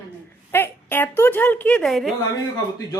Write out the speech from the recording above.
এত ঝাল কে দেয় রে? চল, আমি খাবো, তুই।